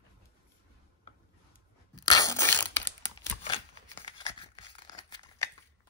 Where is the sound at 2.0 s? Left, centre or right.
Centre.